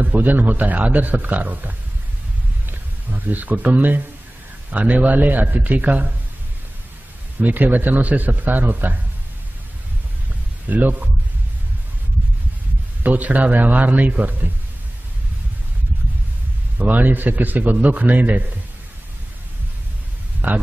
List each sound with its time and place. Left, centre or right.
0.0 s speech: right
3.1 s speech: right
7.3 s speech: right
10.7 s speech: right
13.0 s speech: right
16.7 s speech: right
20.4 s speech: right